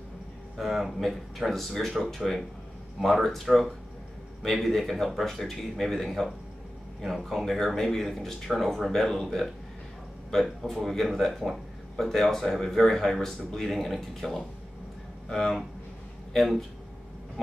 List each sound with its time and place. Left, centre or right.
0.6 s speech: centre